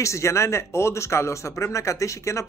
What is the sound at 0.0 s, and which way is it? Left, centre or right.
Speech, left.